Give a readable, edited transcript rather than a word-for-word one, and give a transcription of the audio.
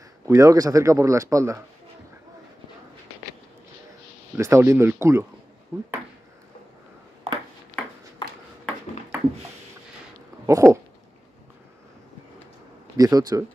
Cuidado que se acerca por la espalda. Le está oliendo el culo. Uy. ¡Ojo! 18, ¿eh?